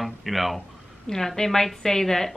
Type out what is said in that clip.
You know. Yeah, they might say that.